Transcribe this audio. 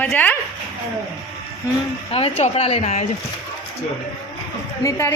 મજા. હવે ચોપડા લઈને આવ્યો છો. નિતારી.